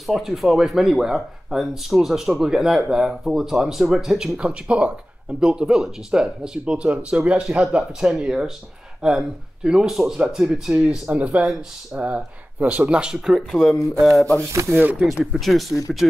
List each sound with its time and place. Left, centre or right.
0.0 s speech: centre
13.5 s speech: centre
14.7 s speech: right
15.3 s speech: centre